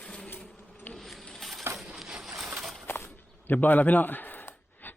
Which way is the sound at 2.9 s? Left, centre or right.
Left.